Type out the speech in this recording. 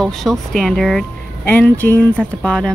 Social Standard, and jeans at the bottom.